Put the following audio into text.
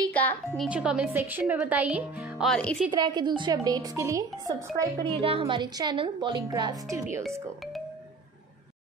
का नीचे comment section में बताइए और इसी तरह के दूसरे अपडेट्स के लिए सब्सक्राइब करिएगा हमारे चैनल बॉलीग्राड स्टूडियोज को।